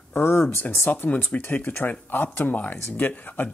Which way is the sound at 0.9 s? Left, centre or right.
Left.